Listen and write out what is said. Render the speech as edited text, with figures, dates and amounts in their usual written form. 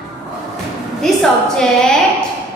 This object.